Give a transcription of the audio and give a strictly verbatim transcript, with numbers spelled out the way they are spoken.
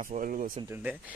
ఫోన్లు కూర్చుంటుండే.